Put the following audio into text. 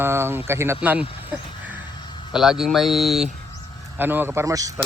Kahinatnan. Palaging may ano, mga ka-farmers.